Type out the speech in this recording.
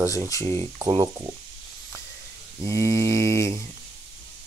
A gente colocou. E.